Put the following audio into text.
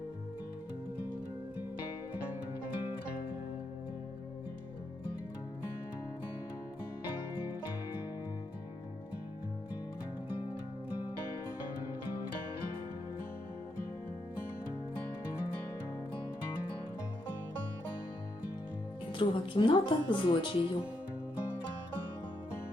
І друга кімната з лоджією.